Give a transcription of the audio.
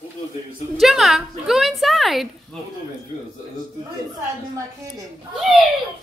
Gemma, go inside. Go inside, Mama.